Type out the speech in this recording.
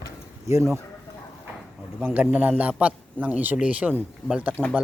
Yun, oh. O, di ba ang ganda ng lapat ng insulation? Baltak na baltak.